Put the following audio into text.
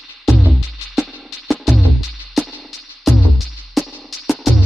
(no speech)